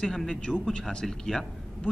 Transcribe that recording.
हमने जो कुछ हासिल किया वो।